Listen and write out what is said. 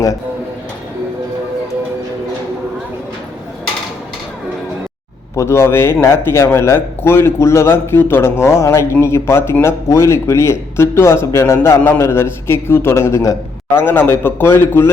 பொதுவாகவே ஞாயிற்றுக்கிழமையில கோயிலுக்குள்ளே தான் க்யூ தொடங்கும். ஆனால் இன்றைக்கி பார்த்தீங்கன்னா கோயிலுக்கு வெளியே திட்டு வாசப்படியான வந்து அண்ணாமலையார் தரிசிக்க க்யூ தொடங்குதுங்க. வாங்க நம்ம இப்போ கோயிலுக்குள்ளே.